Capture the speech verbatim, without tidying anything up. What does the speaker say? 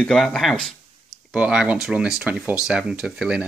Go out the house. But I want to run this twenty-four seven to fill in.